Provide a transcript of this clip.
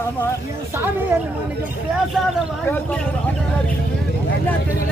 என் சாமி என்ன பேசாத என்ன தெரியல.